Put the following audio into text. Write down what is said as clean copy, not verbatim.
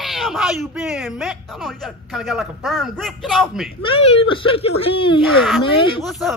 Damn, how you been, man? Hold on, you kind of got like a firm grip. Get off me. Man, I ain't even shake your hand yet, man. What's up,